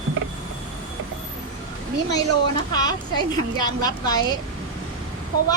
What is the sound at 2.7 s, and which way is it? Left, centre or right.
Speech, centre.